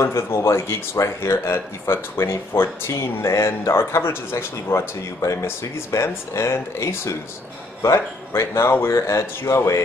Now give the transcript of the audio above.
With Mobile Geeks right here at IFA 2014, and our coverage is actually brought to you by Mercedes-Benz and ASUS. But right now we're at Huawei.